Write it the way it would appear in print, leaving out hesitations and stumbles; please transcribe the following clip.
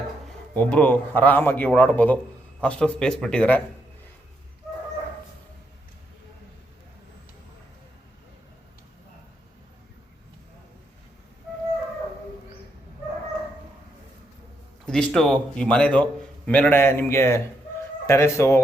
ಒಬ್ಬರು ಆರಾಮಾಗಿ ಓಡಾಡ್ಬೋದು, ಅಷ್ಟು ಸ್ಪೇಸ್ ಬಿಟ್ಟಿದ್ದಾರೆ. ಇದಿಷ್ಟು ಈ ಮನೆದು. ಮೇಲ್ಗಡೆ ನಿಮಗೆ ಟೆರೆಸು.